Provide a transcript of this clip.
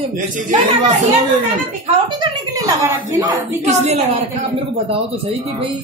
ये चीजें ये तो मैंने दिखावटी करने के लिए लगा रखी है ना। किस लिए लगा रखा है आप मेरे को बताओ तो सही कि भाई।